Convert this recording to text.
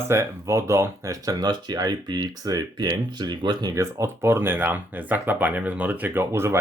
Wodoszczelności IPX5, czyli głośnik jest odporny na zachlapanie, więc możecie go używać.